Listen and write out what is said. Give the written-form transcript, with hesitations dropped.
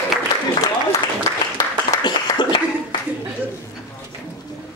Viel Spaß.